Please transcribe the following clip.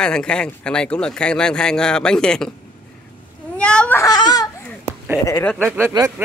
Thằng Khang, thằng này cũng là Khang lang thang bán nhang. Nhớ mà. Rất rất rất rất.